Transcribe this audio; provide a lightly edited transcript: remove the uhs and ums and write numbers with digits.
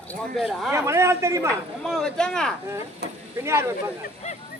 உன் பேரா? என் மலையாளம் தெரியுமா? அம்மா வச்சாங்க. பின்ன யார் வைப்பாங்க?